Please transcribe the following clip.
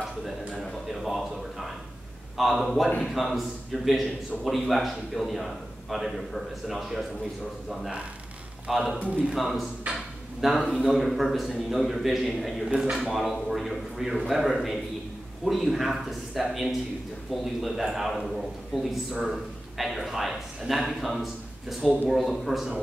With it, and then it evolves over time. The what becomes your vision. So what are you actually building out of your purpose? And I'll share some resources on that. The who becomes, now that you know your purpose and you know your vision and your business model or your career, whatever it may be, who do you have to step into to fully live that out in the world, to fully serve at your highest? And that becomes this whole world of personal